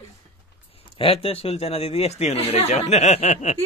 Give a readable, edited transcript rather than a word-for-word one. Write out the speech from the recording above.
हे त सुल्ताना दिदी यस्तै हुनुहुँदो रहेछ।